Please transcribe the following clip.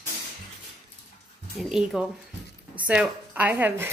An eagle. So I have